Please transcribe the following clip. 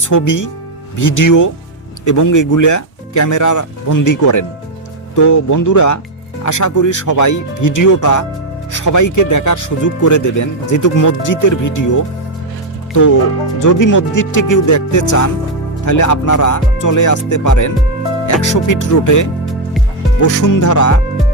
ছবি, ভিডিও এবং এগুলা ক্যামেরা বন্দি করেন। তো বন্ধুরা, আশা করি সবাই ভিডিওটা সবাইকে দেখার সুযোগ করে দেবেন, যেহেতু মসজিদের ভিডিও। তো যদি মসজিদটি কেউ দেখতে চান তাহলে আপনারা চলে আসতে পারেন 100 ফিট রোডে বসুন্ধরা।